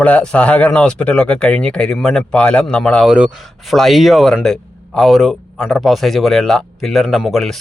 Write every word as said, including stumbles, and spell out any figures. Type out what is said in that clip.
നമ്മളെ സഹകരണ ഹോസ്പിറ്റലൊക്കെ കഴിഞ്ഞ് കരിമണ്ണ പാലം, നമ്മൾ ആ ഒരു ഫ്ലൈ ഓവർ ഉണ്ട്, ആ ഒരു അണ്ടർ പാസേജ് പോലെയുള്ള പില്ലറിന്റെ മുകളിൽ.